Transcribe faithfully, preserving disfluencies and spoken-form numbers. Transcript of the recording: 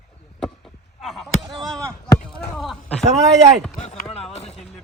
સરવણ આવી જાય. સરવણ આવે છે છેલ્લે.